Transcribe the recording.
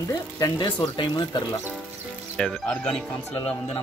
வந்து 10 டேஸ் ஒரு டைம் வந்து தரலாம். ஆர்கானிக் ஃபார்ம்ஸ்லாம் வந்து.